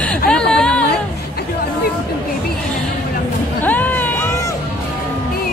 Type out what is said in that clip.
Ano ka ba naman? Ano yung baby? Inano mo lang naman. Hi!